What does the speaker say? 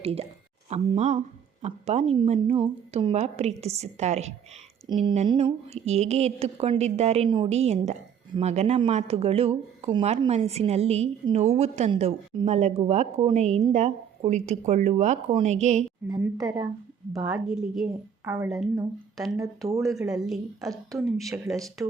ಅಮ್ಮ, ಅಪ್ಪ ನಿಮ್ಮನ್ನು ತುಂಬ ಪ್ರೀತಿಸುತ್ತಾರೆ. ನಿನ್ನನ್ನು ಹೇಗೆ ಎತ್ತುಕೊಂಡಿದ್ದಾರೆ ನೋಡಿ ಎಂದ. ಮಗನ ಮಾತುಗಳು ಕುಮಾರ್ ಮನಸ್ಸಿನಲ್ಲಿ ನೋವು ತಂದವು. ಮಲಗುವ ಕೋಣೆಯಿಂದ ಕುಳಿತುಕೊಳ್ಳುವ ಕೋಣೆಗೆ, ನಂತರ ಬಾಗಿಲಿಗೆ ಅವಳನ್ನು ತನ್ನ ತೋಳುಗಳಲ್ಲಿ 10 ನಿಮಿಷಗಳಷ್ಟು.